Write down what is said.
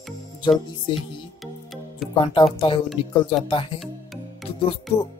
जल्दी से ही जो कांटा होता है वो निकल जाता है। तो दोस्तों,